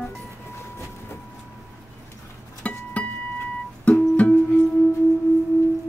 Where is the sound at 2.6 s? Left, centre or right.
Left.